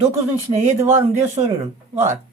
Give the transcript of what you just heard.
9'un içinde 7 var mı diye soruyorum. Var.